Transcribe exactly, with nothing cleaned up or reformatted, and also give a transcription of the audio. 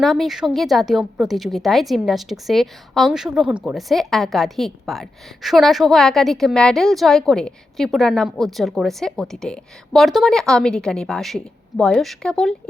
সুনামের সঙ্গে জাতীয় প্রতিযোগিতায় জিমন্যাস্টিক্সে অংশগ্রহণ করেছে একাধিকবার। সোনাসহ একাধিক মেডেল জয় করে ত্রিপুরার নাম উজ্জ্বল করেছে অতীতে। বর্তমানে আমেরিকা নিবাসী, বয়স কেবল।